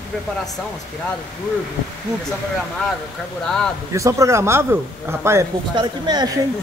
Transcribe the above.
De preparação, aspirado, turbo, injeção programável, carburado. Injeção programável? Rapaz, é poucos caras que mexem, hein?